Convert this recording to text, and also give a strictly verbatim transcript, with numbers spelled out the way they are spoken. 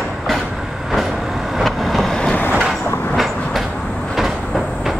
(no speech)